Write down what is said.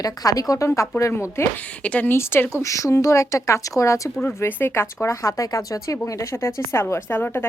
এটা খাদি কটন কাপড়ের মধ্যে, এটা নিচটা এরকম সুন্দর একটা কাজ করা আছে, পুরো ড্রেসে কাজ করা, হাতায় কাজ আছে এবং এটার সাথে আছে সালোয়ার। সালোয়ারটা।